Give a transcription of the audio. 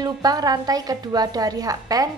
Lubang rantai kedua dari hakpen